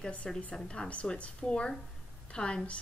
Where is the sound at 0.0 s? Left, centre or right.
Left.